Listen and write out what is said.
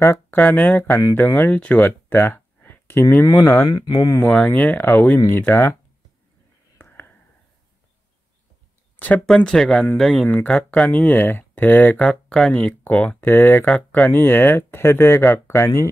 각간의 간등을 주었다. 김인문은 문무왕의 아우입니다. 첫 번째 간등인 각간 위에 대각간이 있고 대각간 위에 태대각간이